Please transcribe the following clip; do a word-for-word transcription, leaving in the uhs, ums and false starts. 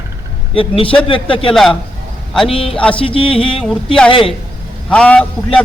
एक निषेध व्यक्त केला आणि अशी जी ही वृत्ती आहे, हा कुठल्या.